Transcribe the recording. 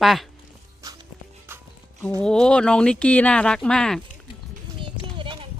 ไป โอ้น้องนิกกี้น่ารักมาก มีชื่อได้นั่น